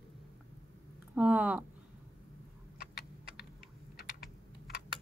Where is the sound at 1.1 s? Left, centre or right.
Centre.